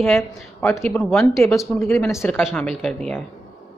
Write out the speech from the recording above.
है और तकरीबन 1 टेबलस्पून के करीब मैंने सिरका शामिल कर दिया है।